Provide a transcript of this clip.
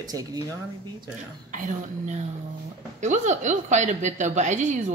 Take? Do you know how many beads or no? I don't know. It was quite a bit though, but I just used